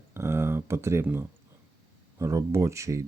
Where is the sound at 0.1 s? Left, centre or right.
Right.